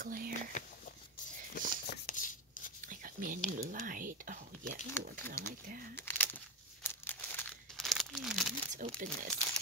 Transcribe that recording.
Glare. I got me a new light. Oh, yeah, you are gonna like that. Yeah, let's open this.